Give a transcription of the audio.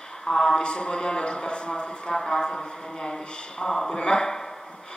A když se bude dělat dobře personalistická práce ve firmě, když budeme